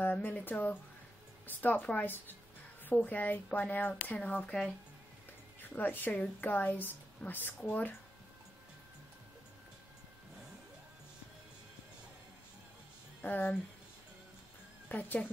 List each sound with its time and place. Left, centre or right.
0.0 s a woman's voice: left
5.6 s a woman's voice: left
13.2 s a woman's voice: left
14.9 s a woman's voice: left